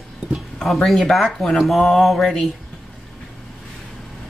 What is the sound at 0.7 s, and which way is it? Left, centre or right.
Speech, centre.